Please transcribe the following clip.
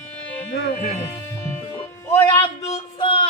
ওই আব্দুল।